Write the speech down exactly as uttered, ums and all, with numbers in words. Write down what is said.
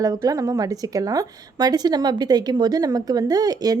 அளவுக்குலாம் நம்ம மடிச்சிக்கலாம். மடித்து நம்ம அப்படி தைக்கும்போது நமக்கு வந்து எந்த